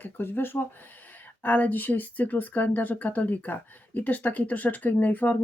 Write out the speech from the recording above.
Jakoś wyszło, ale dzisiaj z cyklu z kalendarza katolika i też takiej troszeczkę innej formie.